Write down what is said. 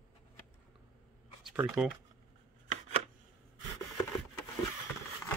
It's pretty cool.